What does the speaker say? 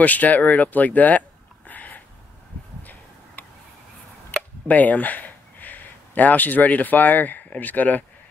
Push that right up like that. Bam. Now she's ready to fire. I just gotta